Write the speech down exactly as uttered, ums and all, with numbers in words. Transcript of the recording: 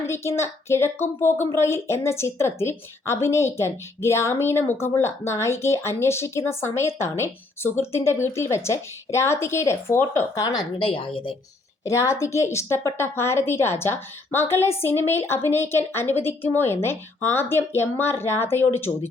വരാനിരിക്കുന്ന കിഴക്കും പോകും റെയിൽ എന്ന ചിത്രത്തിൽ അഭിനയിക്കാൻ ഗ്രാമീണ മുഖമുള്ള നായികയെ അന്വേഷിക്കുന്ന സമയത്താണ് സുഹൃത്തിന്റെ വീട്ടിൽ വെച്ച് രാധികയുടെ ഫോട്ടോ കാണാനിടയായത്. രാധികയെ ഇഷ്ടപ്പെട്ട ഭാരതിരാജ മകളെ സിനിമയിൽ അഭിനയിക്കാൻ അനുവദിക്കുമോ എന്ന് ആദ്യം എം ആർ രാധയോട് ചോദിച്ചു.